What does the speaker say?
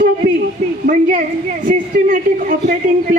SOP म्हणजे systematic operating.